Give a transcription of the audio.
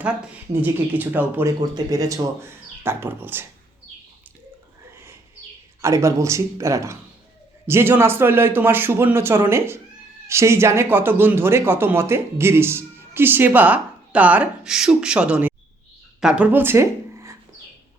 অর্থাৎ নিজেকে কিছুটা উপরে করতে পেরেছ। তারপর বলছে, আরেকবার বলছি প্যারাটা, যে জন আশ্রয় লয় তোমার সুবর্ণ চরণে, সেই জানে কত গুণ ধরে কত মতে গিরিশ, কি সেবা তার সুখ সদনে। তারপর বলছে,